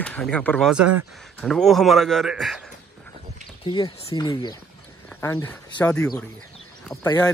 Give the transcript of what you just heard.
And यहाँ पर वाजा है एंड वो हमारा घर है, ठीक है। सीन यही है एंड शादी हो रही है अब तैयार।